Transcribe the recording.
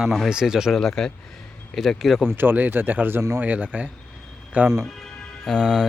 আনা হয়েছে যশোর এলাকায়। এটা কীরকম চলে এটা দেখার জন্য এই এলাকায়, কারণ।